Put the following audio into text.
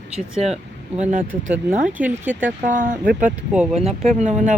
Чи це вона тут одна тільки така випадково? Напевно, вона.